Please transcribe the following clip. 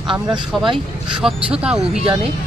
আমরা সবাই স্বচ্ছতা অভিযানে।